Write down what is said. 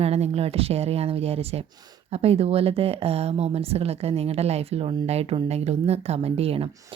നിങ്ങളുമായിട്ട് ഷെയർ ചെയ്യാമെന്ന് വിചാരിച്ചത്. അപ്പോൾ ഇതുപോലത്തെ മൊമെൻറ്റ്സുകളൊക്കെ നിങ്ങളുടെ ലൈഫിൽ ഉണ്ടായിട്ടുണ്ടെങ്കിൽ ഒന്ന് കമൻറ്റ് ചെയ്യണം.